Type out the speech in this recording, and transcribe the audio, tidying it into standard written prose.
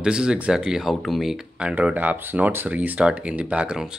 This is exactly how to make Android apps not restart in the background.